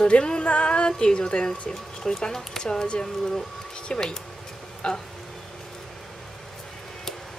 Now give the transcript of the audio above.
どれもなーっていう状態なんですよ。これかな。チャージドロー。引けばいい。あ。